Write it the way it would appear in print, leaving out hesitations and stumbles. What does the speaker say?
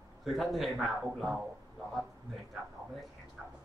คือถ้าเหนื่อยมาปุ๊บเราก็เหนื่อยกลับเราไม่ได้แข็งกลับ